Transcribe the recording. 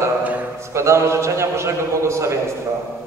Składamy życzenia Bożego Błogosławieństwa.